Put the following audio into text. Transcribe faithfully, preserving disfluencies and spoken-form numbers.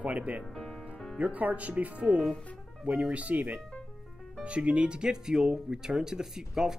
Quite a bit. Your cart should be full when you receive it. Should you need to get fuel, return to the golf